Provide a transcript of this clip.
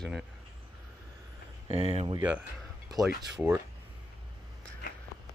In it, and we got plates for it.